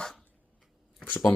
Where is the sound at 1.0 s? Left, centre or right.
Left.